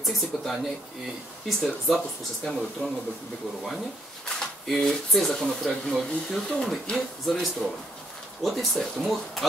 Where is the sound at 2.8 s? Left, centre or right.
Centre.